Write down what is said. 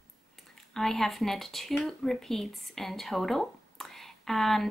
I have knit 2 repeats in total, and